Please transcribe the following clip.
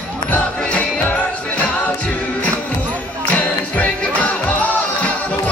Nothing really hurts without you, and it's breaking my heart.